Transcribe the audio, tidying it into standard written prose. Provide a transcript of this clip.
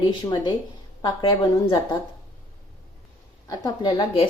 डिशमध्ये पाकळ्या बनून जातात. आता आपल्याला गॅस